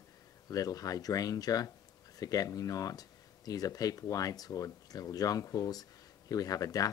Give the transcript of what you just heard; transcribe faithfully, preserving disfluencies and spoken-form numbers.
A little hydrangea, a forget-me-not. These are paper whites or little jonquils. Here we have a daffodil.